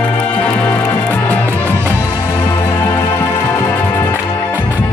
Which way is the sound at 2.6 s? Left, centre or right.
Left.